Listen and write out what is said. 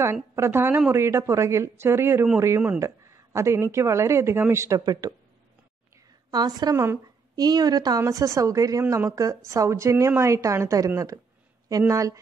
പ്രധാന മുറിയുടെ പുറകിൽ ചെറിയൊരു മുറിയുമുണ്ട്. അതെനിക്ക് വളരെയധികം ഇഷ്ടപ്പെട്ടു. ആശ്രമം ഈ ഒരു താമസ സൗകര്യം നമുക്ക് സൗജന്യമായിട്ടാണ് തരുന്നത്. എന്നാൽ